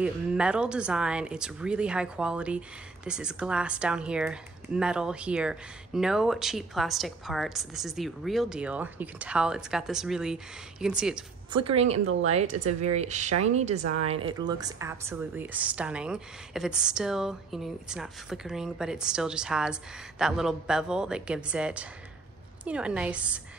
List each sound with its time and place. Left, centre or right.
0.0 s speech: centre
11.5 s a woman's voice: centre